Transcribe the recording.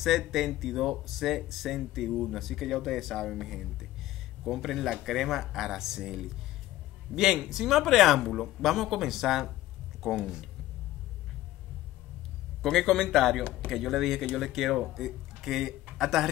7261. Así que ya ustedes saben, mi gente. Compren la crema Araceli. Bien, sin más preámbulo, vamos a comenzar con el comentario que yo le dije que yo le quiero, que hasta